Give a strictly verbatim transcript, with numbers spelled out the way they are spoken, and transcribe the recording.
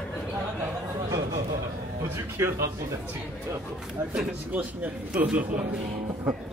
ごじゅっキロだった진짜。あれ、非公式のやつ。そうそうそう。